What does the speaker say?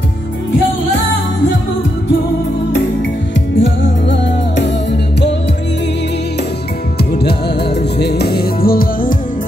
Galau hamutuk, galau da moris, nu'udar feto-laek.